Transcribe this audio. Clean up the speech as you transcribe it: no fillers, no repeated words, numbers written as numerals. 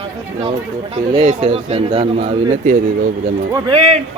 તો પોટલી લે છે, ધાનમાં આવી નથી હજી તો બધામાં.